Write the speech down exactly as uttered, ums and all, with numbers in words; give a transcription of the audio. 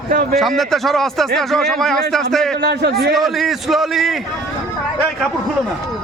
সামনেতে সরো, আস্তে আস্তে আসো সবাই, আস্তে আস্তে, স্লোলি স্লোলি। এই কাপড় খুলো না।